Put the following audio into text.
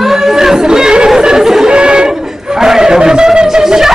All right.